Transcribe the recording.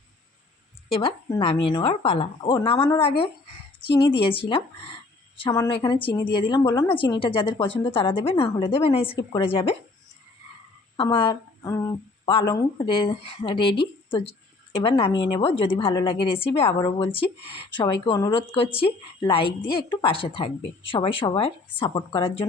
এবার নামিয়ে নেওয়ার পালা। ও নামানোর আগে চিনি দিয়েছিলাম, সামান্য এখানে চিনি দিয়ে দিলাম। বললাম না চিনিটা যাদের পছন্দ তারা দেবে, না হলে দেবে না, স্কিপ করে যাবে। আমার পালং রেডি। তো এবার নামিয়ে নেব। যদি ভালো লাগে রেসিপি, আবারও বলছি, সবাইকে অনুরোধ করছি লাইক দিয়ে একটু পাশে থাকবে, সবাই সবার সাপোর্ট করার জন্য।